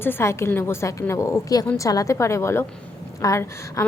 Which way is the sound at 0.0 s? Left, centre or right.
Left.